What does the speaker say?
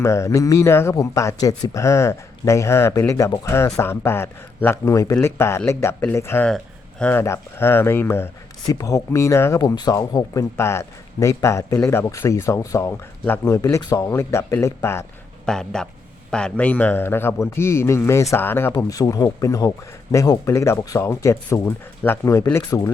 มา 1 มีนาครับผม8 7 15 ใน 5 เป็นเลขดับบอก5 3 8 หลักหน่วยเป็นเลข 8 เลขดับเป็นเลข 5 5 ดับ 5 ไม่มา 16 มีนาครับผม 2 6 เป็น 8 ใน 8 เป็นเลขดับบอก4 2 2 หลักหน่วยเป็นเลข 2 เลขดับเป็นเลข 8 8 ดับ 8 ไม่มานะครับวันที่ 1 เมษายนนะครับผม06 เป็น 6 ใน 6 เป็นเลขดับบอก2 7 0 หลักหน่วยเป็นเลข 0